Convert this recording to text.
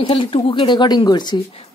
খালি টুকুকে রেকর্ডিং করছি।